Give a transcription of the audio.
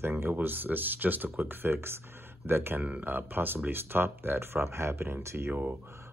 It's just a quick fix that can possibly stop that from happening to your